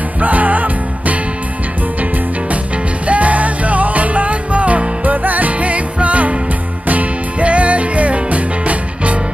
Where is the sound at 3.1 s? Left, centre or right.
Right.